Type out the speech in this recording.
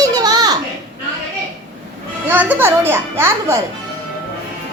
இங்க வா, இங்க வந்து பாரு, ஓடியா. யாருன்னு பாரு.